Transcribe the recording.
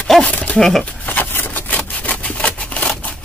Oh!